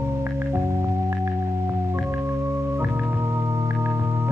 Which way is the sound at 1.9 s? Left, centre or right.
Right.